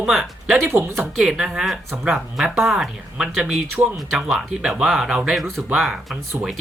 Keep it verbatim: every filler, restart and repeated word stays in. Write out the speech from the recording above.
อ่ะแล้วที่ผมสังเกตนะฮะสำหรับ MAPPA เนี่ยมันจะมีช่วงจังหวะที่แบบว่าเราได้รู้สึกว่ามันสวย